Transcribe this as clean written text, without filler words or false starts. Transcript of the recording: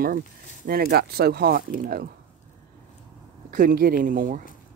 Then it got so hot, you know, I couldn't get any more.